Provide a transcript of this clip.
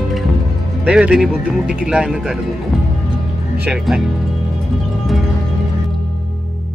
ദയവായി ഇനി ബുദ്ധിമുട്ടിക്കില്ല എന്ന് കരുതുന്നു. ശരി, ബൈ.